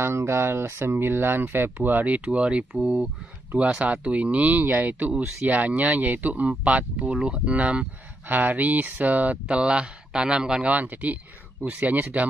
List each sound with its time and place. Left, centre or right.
0.0 s speech: right